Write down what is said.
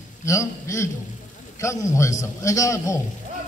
Ja, Bildung, Krankenhäuser, egal wo.